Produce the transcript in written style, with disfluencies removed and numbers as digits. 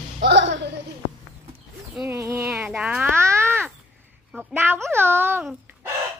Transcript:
Nè, đó. Một đống luôn.